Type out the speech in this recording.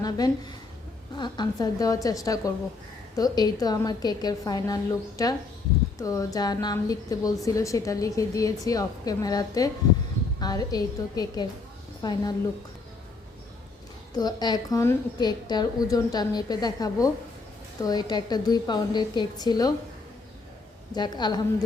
জানাবেন, আনসার দেওয়ার চেষ্টা করব। তো এই তো আমার কেকের ফাইনাল লুকটা। তো যা নাম লিখতে বলছিল সেটা লিখে দিয়েছি অফ ক্যামেরাতে। আর এই তো কেকের ফাইনাল লুক। তো এখন কেকটার ওজনটা মেপে দেখাবো। তো এটা একটা 2 পাউন্ডের কেক ছিল। যাক, আলহামদুলিল্লাহ।